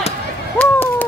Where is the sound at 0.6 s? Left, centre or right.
Centre.